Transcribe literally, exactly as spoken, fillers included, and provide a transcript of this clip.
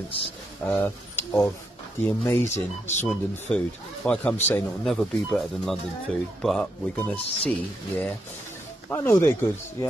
Uh, of the amazing Swindon food. Like I'm saying, it'll never be better than London food, but we're gonna see, yeah. I know they're good, yeah.